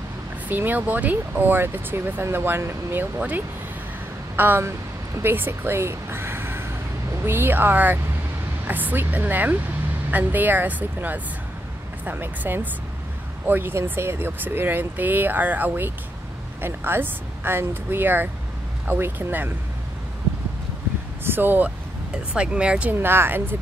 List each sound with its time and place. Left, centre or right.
0.5 s speech: right
3.2 s speech: right
4.4 s speech: right
21.2 s speech: right
22.3 s speech: centre
22.9 s speech: right